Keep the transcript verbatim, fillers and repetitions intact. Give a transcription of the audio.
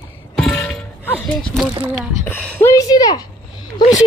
I bench more than that. Let me see that. Let me see.